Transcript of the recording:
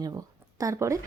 নেব। তারপরে।